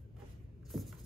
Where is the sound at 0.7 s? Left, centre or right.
Centre.